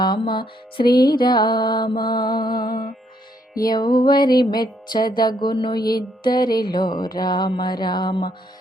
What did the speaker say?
శ్రీరామ. ఎవ్వరి మెచ్చదగును ఇద్దరిలో రామ రామ.